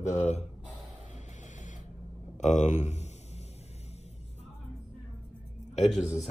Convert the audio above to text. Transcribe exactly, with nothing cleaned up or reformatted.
The um, edges is